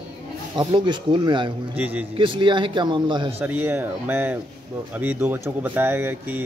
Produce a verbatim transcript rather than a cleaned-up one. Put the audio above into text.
आप लोग स्कूल में आए हुए हैं? जी जी जी। किस लिए आए हैं, क्या मामला है? सर ये मैं अभी दो बच्चों को बताया गया कि।